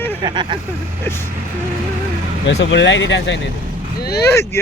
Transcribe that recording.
Yo so mulai di dansa ini.